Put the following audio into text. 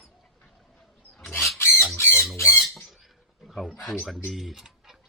หวาดกันคอนัว เข้าคู่กันดี